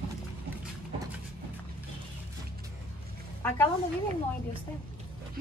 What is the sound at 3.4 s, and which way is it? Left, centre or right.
Speech, centre.